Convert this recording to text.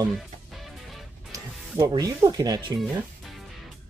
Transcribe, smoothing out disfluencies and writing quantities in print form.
What were you looking at, Junior?